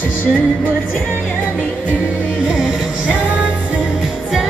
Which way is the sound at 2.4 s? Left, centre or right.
Centre.